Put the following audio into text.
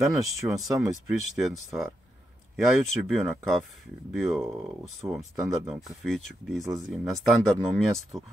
Danas ću vam samo ispričati jednu stvar. Ja jučer bio na kafi, bio u svom standardnom kafiću gdje izlazim na standardnom mjestu.